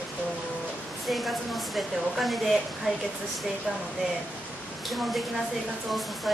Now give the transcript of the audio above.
生活のすべてをお金で解決していたので、基本的な生活を支